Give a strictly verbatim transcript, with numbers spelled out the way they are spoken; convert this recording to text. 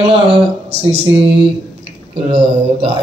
ആണ് C C.